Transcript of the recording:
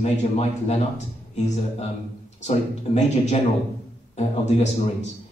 Major Mike Lehnert. He's a Major General of the US Marines.